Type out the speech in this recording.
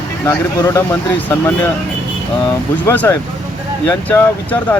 नागरी पुरवठा मंत्री सन्मान्य भुजबळ साहेब यांच्या विचारधारे.